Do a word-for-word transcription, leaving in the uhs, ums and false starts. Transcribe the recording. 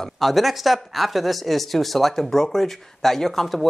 Uh, the next step after this is to select a brokerage that you're comfortable